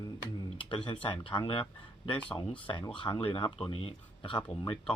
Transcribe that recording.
เป็นแสนๆครั้งเลยครับได้200,000กว่าครั้งเลยนะครับ ตัวนี้นะครับผมไม่ต้อง